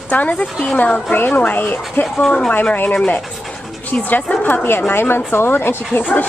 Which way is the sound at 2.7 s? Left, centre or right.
Left.